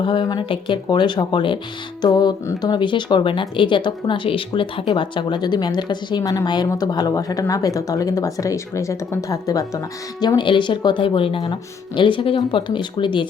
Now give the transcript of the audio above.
ভালোভাবে মানে take care করে সকলের। তো তোমরা বিশ্বাস করবে না, এই যে এতক্ষণ আসে স্কুলে থাকে বাচ্চাগুলো, যদি ম্যামদের কাছে সেই মানে মায়ের মতো ভালোবাসাটা না পেতো তাহলে কিন্তু বাচ্চাটা স্কুলে এসে এতক্ষণ থাকতে পারতো না। যেমন এলিশার কথাই বলি না কেন, এলিশাকে যখন প্রথম স্কুলে দিয়েছি।